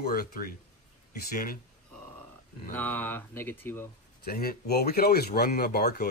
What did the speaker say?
Or a 3. You see any? Nah, negativo. Dang it. Well, we could always run the barcode.